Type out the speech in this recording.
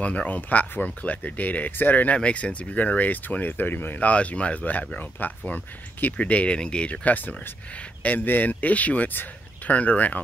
On their own platform, collect their data, et cetera. And that makes sense. If you're going to raise $20 to $30 million, you might as well have your own platform, keep your data, and engage your customers. And then Issuance turned around.